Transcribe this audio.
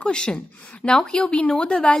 Question. Now here we know the value.